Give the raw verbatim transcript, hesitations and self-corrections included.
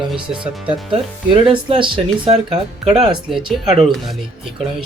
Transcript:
एकोणीसशे सत्याहत्तर युरेनसला शनीसारखा कडा असल्याचे आढळून आले. एकोणावीसशे.